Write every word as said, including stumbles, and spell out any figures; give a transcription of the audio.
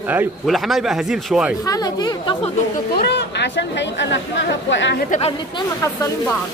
أيوه، ولحمها يبقى هزيل شوية. الحالة دي تاخد الدكوره عشان هيبقى لحمها كويس، هتبقى الاثنين محصلين بعض.